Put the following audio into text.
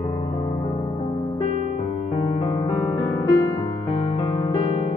(no speech)